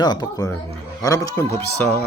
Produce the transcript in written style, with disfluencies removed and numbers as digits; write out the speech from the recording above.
아빠 거야 이거. 할아버지 건 더 비싸.